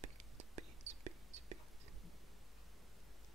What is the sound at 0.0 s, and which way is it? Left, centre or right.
Whispering, right.